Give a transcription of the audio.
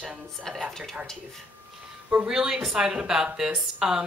Of After Tartuffe. We're really excited about this.